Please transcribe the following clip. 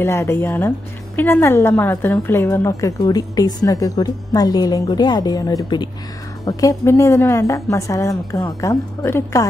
Add ചെയ്യാണ്. പിന്നെ നല്ല മണത്തിനും ഫ്ലേവറിനൊക്കെ കൂടി ടേസ്റ്റിനൊക്കെ കൂടി മല്ലിയിലയും കൂടി ആഡ് ചെയ്യണം ഒരു പിടി. ഓക്കെ, പിന്നെ ഇതിന് വേണ്ട മസാല നമുക്ക് നോക്കാം. ഒരു 1/4